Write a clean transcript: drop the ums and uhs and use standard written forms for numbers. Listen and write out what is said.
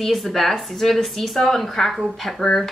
Is the best. These are the sea salt and crackle pepper.